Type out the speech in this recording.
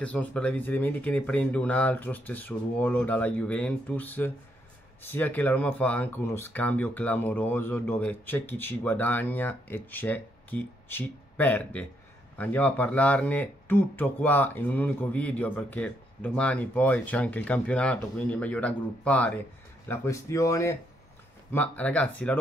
Sono per la visita medica che ne prende un altro stesso ruolo dalla Juventus, sia che la Roma fa anche uno scambio clamoroso dove c'è chi ci guadagna e c'è chi ci perde. Andiamo a parlarne tutto qua in un unico video perché domani poi c'è anche il campionato, quindi è meglio raggruppare la questione. Ma ragazzi, la